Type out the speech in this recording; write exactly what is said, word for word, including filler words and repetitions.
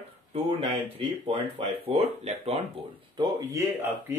two nine three point five four electron volt. तो ये आपकी।